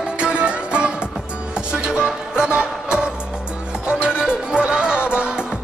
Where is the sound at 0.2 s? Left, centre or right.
Right.